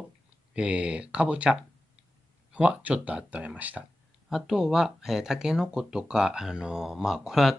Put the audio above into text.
かぼちゃはちょっと温めました。あとは、タケノコとか、まあ、これは